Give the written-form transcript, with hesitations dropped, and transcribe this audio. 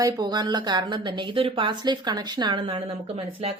പോകാനുള്ള കാരണം തന്നെ ഇതൊരു past life connection ആണെന്നാണ് നമുക്ക് മനസ്സിലാക്കാൻ.